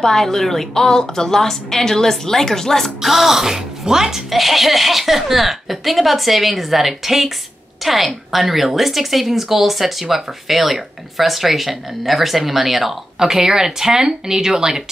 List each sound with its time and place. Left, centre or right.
0.0 s a woman's voice: centre
3.0 s speech: centre
4.3 s a woman's voice: centre